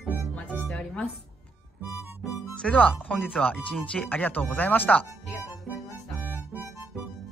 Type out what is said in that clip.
お待ちしております。それでは本日は一日ありがとうございました。ありがとうございました。